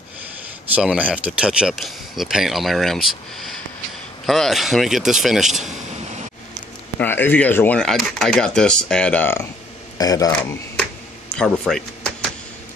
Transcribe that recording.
So I'm gonna have to touch up the paint on my rims. All right, let me get this finished. All right, if you guys are wondering, I got this at Harbor Freight.